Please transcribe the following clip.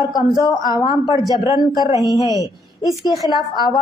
कमज़ोर आवाम पर जबरन कर रहे हैं। इसके खिलाफ।